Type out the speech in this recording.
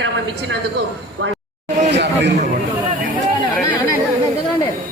ఇచ్చినందుకు.